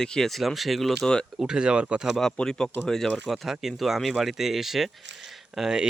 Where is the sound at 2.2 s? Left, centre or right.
Centre.